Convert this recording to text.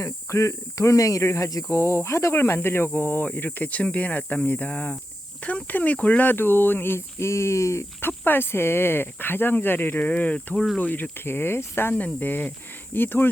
돌멩이를 가지고 화덕을 만들려고 이렇게 준비해 놨답니다. 틈틈이 골라둔 이 텃밭에 가장자리를 돌로 이렇게 쌓는데 이 돌.